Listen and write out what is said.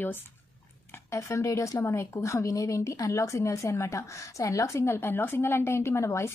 FM రేడియోస్లో మనం ఎక్కువగా వినేవేంటి? Analogue signals అనమాట. So analogue signal అంటే ఏంటి? మన వాయిస్.